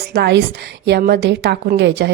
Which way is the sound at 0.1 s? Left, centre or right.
Right.